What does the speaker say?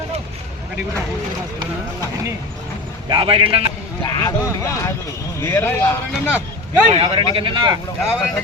52 అన్న. 52కి ఎన్నన్నా?